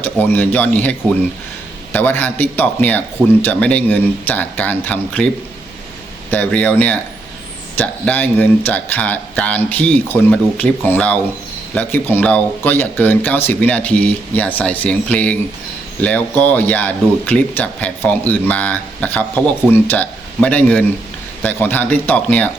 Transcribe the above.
จะโอนเงินยอดนี้ให้คุณ แต่ว่าทาง TikTok เนี่ยคุณจะไม่ได้เงินจากการทำคลิป แต่ Reel เนี่ย จะได้เงินจากการที่คนมาดูคลิปของเรา แล้วคลิปของเราก็อย่าเกิน 90 วินาที อย่าใส่เสียงเพลง แล้วก็อย่าดูดคลิปจากแพลตฟอร์มอื่นมานะครับ เพราะว่าคุณจะไม่ได้เงิน แต่ของทาง TikTok เนี่ย